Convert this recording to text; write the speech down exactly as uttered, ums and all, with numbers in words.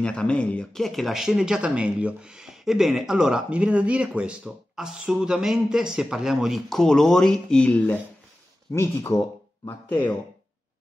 Meglio? Chi è che l'ha sceneggiata meglio? Ebbene, allora mi viene da dire questo: assolutamente, se parliamo di colori, il mitico Matteo.